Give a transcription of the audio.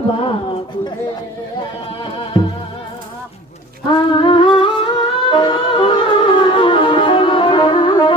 बात है।